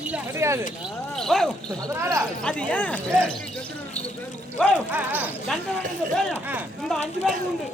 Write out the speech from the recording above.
கிடையாது. ஓ, அது ஏன்? ஓ, கந்தர்வன் என்ற பேரு இந்த 5 பேருக்கு உண்டு.